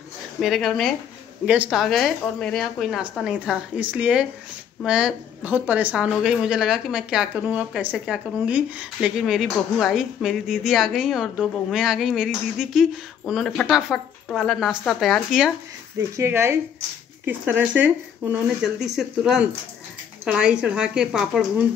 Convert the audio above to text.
मेरे घर में गेस्ट आ गए और मेरे यहाँ कोई नाश्ता नहीं था, इसलिए मैं बहुत परेशान हो गई। मुझे लगा कि मैं क्या करूँ, अब कैसे क्या करूँगी। लेकिन मेरी बहू आई, मेरी दीदी आ गई और दो बहुएं आ गई मेरी दीदी की। उन्होंने फटाफट वाला नाश्ता तैयार किया। देखिए गाइस किस तरह से उन्होंने जल्दी से तुरंत कढ़ाई चढ़ा के पापड़ भून।